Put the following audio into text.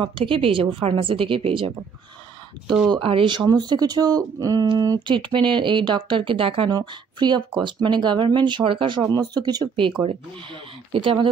থেকে পেয়ে যাবো, ফার্মাসি থেকে পেয়ে যাব। তো আর এই সমস্ত কিছু ট্রিটমেন্টের, এই ডক্টরকে দেখানো free of cost, মানে গভর্নমেন্ট, সরকার সমস্ত কিছু পে করে। এতে আমাদের।